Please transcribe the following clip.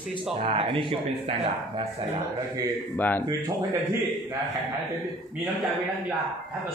ใช่อันนี้คือเป็น standard นะ standard ก็คือ បាទ คือชกให้เต็มที่นะแข่งขันให้เต็มที่มีน้ำใจเป็นนักกีฬา Have a